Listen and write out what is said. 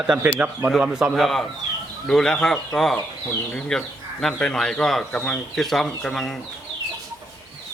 อาจารย์เพนครับมาดูความซ้อมครับ ก็ ดูแล้วครับก็หุ่นถึงจะนั่นไปหน่อยก็กำลังฟิตซ้อมกำลัง